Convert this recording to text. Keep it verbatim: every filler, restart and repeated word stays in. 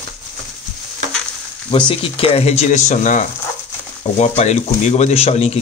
Você que quer redirecionar algum aparelho comigo, eu vou deixar o link.